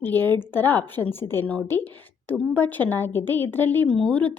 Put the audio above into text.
ಎರಡು ಥರ ಆಪ್ಷನ್ಸ್ ಇದೆ ನೋಡಿ, ತುಂಬ ಚೆನ್ನಾಗಿದೆ. ಇದರಲ್ಲಿ ಮೂರು.